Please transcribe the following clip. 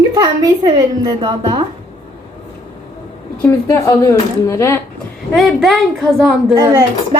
Pembeyi severim dedi o da. İkimiz de alıyoruz bunları. Ve ben kazandım. Evet.